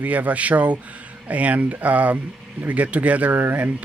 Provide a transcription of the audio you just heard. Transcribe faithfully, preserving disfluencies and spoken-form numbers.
We have a show, and um, we get together and